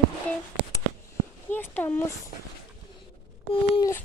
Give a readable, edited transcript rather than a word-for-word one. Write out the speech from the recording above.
Ya estamos.